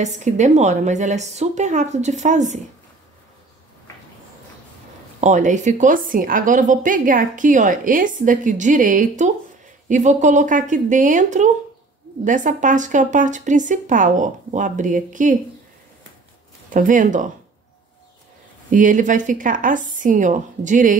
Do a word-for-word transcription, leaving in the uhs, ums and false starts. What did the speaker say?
Parece que demora, mas ela é super rápido de fazer. Olha, aí ficou assim. Agora eu vou pegar aqui, ó, esse daqui direito e vou colocar aqui dentro dessa parte que é a parte principal, ó. Vou abrir aqui, tá vendo, ó? E ele vai ficar assim, ó, direito.